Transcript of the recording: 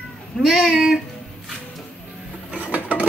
Nee.